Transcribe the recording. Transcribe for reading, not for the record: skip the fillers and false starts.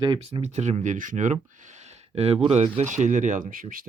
Hepsini bitiririm diye düşünüyorum. Burada da şeyleri yazmışım işte.